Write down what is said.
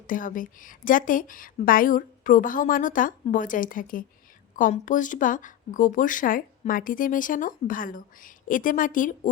হবে যাতে বায়ুর প্রবাহমানতা বজায় থাকে। কম্পোস্ট বা গোবর সার মাটিতে মেশানো ভালো, এতে মাটির।